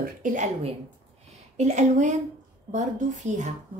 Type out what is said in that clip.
الألوان برضو فيها.